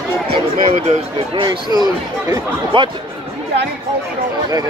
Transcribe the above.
Hey, the man with the green suit. What? You got him posted on.